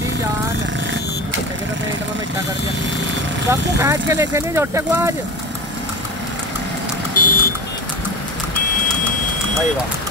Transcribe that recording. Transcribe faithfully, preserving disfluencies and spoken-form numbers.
जान झोटे के तो पेट में मीठा कर दिया। बापू खींच के ले चलिए झोटे को आज। भाई वाह।